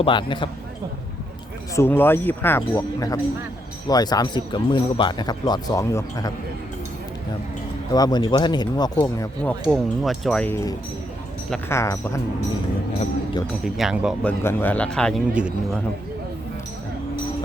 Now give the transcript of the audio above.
บาทนะครับ สูง125บวกนะครับ130กับหมื่นกว่าบาทนะครับหลอดสองอยู่นะครับ แต่ว่าเมื่อนี้ว่าท่านเห็นงัวโค้งนะครับงัวโค้งงัวจอย ราคาบ่ท่านมีนะครับเดี๋ยวต้องติดยางเบาเบิ่งก่อนว่าราคายังยืนอยู่ครับ